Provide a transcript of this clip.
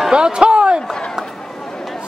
About time!